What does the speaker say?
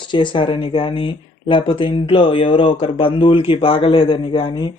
చేశారని కానీ, లేకపోతే ఇంట్లో ఎవరో ఒకరు బంధువులకి బాగలేదని కానీ.